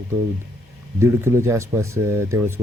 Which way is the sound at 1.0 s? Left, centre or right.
Centre.